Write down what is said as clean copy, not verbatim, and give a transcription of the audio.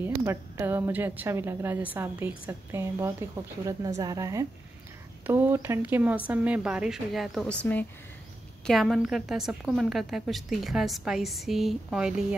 है, बट मुझे अच्छा भी लग रहा है। जैसा आप देख सकते हैं बहुत ही खूबसूरत नज़ारा है। तो ठंड के मौसम में बारिश हो जाए तो उसमें क्या मन करता है, सबको मन करता है कुछ तीखा, स्पाइसी, ऑयली।